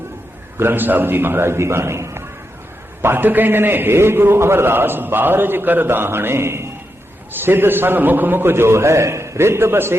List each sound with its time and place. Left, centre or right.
0.5 s a man's voice: right
3.0 s a man's voice: right